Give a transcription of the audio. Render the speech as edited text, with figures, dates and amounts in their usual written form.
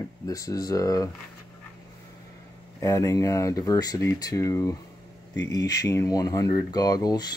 This is adding diversity to the Eachine 100 goggles.